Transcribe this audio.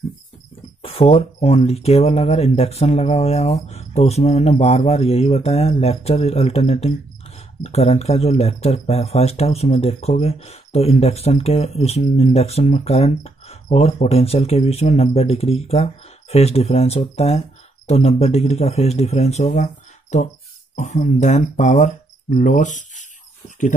For only, केवल अगर induction लगा हुआ हो तो उसमें मैंने बार बार यही बताया, lecture alternating current का जो लेक्चर फर्स्ट है उसमें देखोगे तो इंडक्शन में करंट और पोटेंशियल के बीच में 90 डिग्री का फेज डिफरेंस होता है, तो 90 डिग्री का फेज डिफरेंस होगा तो then power loss कितना।